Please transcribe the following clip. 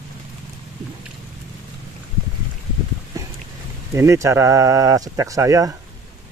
Ini cara setek saya.